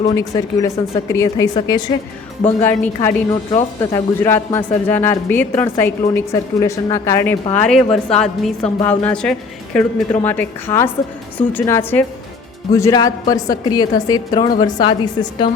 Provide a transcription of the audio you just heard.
Cyclonic circulation સક્રિય થઈ શકે છે. બંગાળની ખાડીનો ટ્રફ તથા ગુજરાતમાં સર્જાનાર 2-3 સાયક્લોનિક સર્ક્યુલેશનના કારણે ભારે વરસાદની સંભાવના છે. ખેડૂત મિત્રો માટે ખાસ સૂચના છે. ગુજરાત પર સક્રિય થશે ત્રણ વરસાદી સિસ્ટમ.